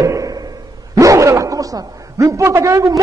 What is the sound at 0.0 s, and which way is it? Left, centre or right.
A man's voice, right.